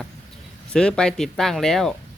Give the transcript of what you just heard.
ซื้อไปติดตั้งแล้ว